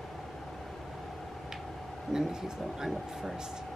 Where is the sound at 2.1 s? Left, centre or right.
Centre.